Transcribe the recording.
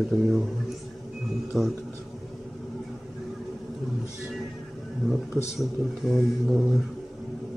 До нього контакт. Ось надписи тут от були.